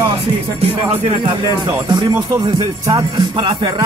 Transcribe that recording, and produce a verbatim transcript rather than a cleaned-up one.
Sí, ese no tiene talento. Te abrimos todo ese chat para cerrar.